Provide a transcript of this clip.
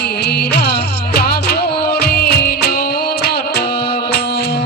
હીરા સાસુડીનો લટકો.